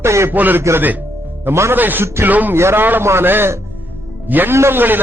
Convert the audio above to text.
போல இருக்கிறது. மனதை சுற்றிலும் ஏராளமான எண்ணங்களின்.